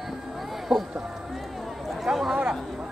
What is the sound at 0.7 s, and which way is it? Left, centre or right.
Run, centre.